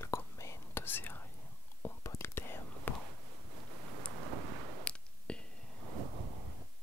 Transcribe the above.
Commento se hai un po' di tempo. E.